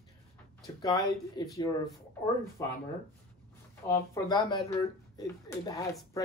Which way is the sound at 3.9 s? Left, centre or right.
Centre.